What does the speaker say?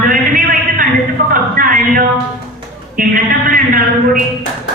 മാധവേട്ടനെ വൈക്ക് കണ്ടിട്ടിപ്പോ കുറച്ചായല്ലോ. എങ്ങട്ടപ്പ രണ്ടാളും കൂടി?